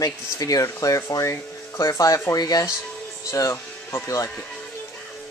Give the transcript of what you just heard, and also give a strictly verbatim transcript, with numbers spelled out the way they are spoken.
Make this video to clarify, clarify it for you guys. So, hope you like it.